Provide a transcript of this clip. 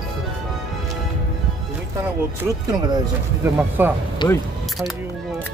ウミタナゴを釣るっていうのが大事。じゃあマッサン、はい、大量を。